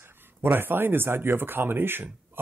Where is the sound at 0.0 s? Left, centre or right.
Right.